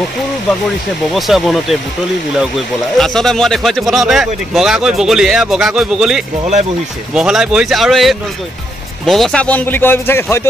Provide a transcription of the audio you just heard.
বকুল বাগৰিছে ববচা বনতে বুটলি বিলাওগৈ বলা। আচলতে মই দেখুৱাইছো প্ৰথমতে বগাকৈ বগলী, এয়া বগাকৈ বগলী বহলাই বহিছে, বহলাই বহিছে। আৰু এই ববচা বন বুলি কয় হয়তো।